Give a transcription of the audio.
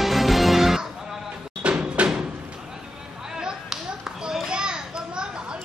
Nước tôi á, con mới bỏ.